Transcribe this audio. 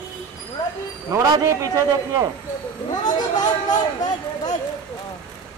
Nora जी पीछे देखिए। Nora ji back back back back.